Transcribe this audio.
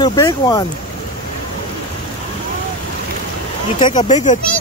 Big one. You take a bigger.